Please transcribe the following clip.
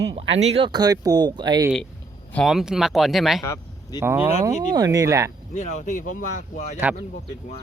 อันนี้ก็เคยปลูกไอ้หอมมาก่อนใช่ไหม ครับดิน อ๋อ นี่เราที่ดิน นี่แหละ นี่เราที่ผมว่ากลัว ครับ มันบ่เป็นหัว